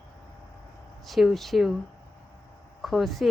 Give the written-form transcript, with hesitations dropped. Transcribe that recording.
ชิลๆ cozy.